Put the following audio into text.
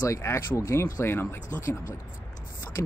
Like actual gameplay, and I'm like looking, I'm like, fucking.